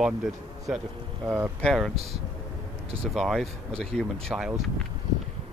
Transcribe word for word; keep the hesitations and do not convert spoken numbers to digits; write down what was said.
Bonded set of uh, parents to survive as a human child.